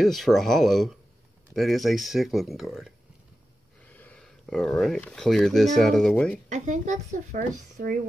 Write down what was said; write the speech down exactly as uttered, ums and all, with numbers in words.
Is for a holo. That is a sick looking card. All right, clear this You know, out of the way. I think that's the first three.